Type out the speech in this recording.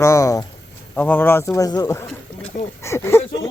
อพปรสู้ไม่สู้